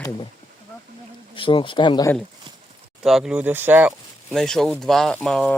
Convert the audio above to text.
Гриби. Що ми пускаємо далі? Так, люди, ще знайшов два.